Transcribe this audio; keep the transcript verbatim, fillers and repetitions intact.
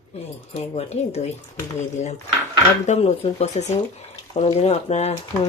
এই এক বাটি দই দিয়ে দিলাম। একদম নতুন প্রসেসিং, কোনোদিনও আপনারা।